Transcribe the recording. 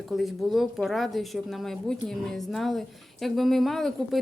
Колись було поради, щоб на майбутнє ми знали, якби ми мали купити.